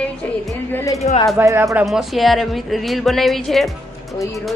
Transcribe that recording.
છે, એ રીલ જોઈ લેજો. આ ભાઈ આપણા મોસી યારે રીલ બનાવી છે, તો એ રોજ.